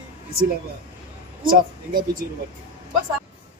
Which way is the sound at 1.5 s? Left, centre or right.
Right.